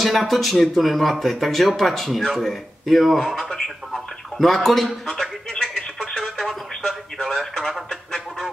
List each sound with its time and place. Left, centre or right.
0.0 s speech: centre
3.3 s speech: centre
5.0 s radio: centre
7.2 s speech: centre